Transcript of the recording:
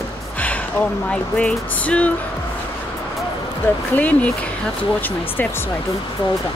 On my way to the clinic, I have to watch my steps so I don't fall down.